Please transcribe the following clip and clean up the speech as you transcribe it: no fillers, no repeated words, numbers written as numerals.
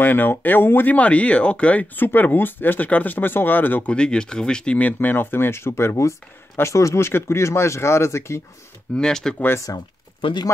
É não. É o Di Maria, ok. Super Boost. Estas cartas também são raras, é o que eu digo. Este revestimento Man of the Match Super Boost. Acho que são as duas categorias mais raras aqui nesta coleção. Quando digo